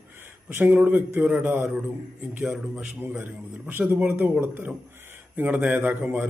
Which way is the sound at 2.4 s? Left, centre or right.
Centre.